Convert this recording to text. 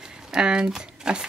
And a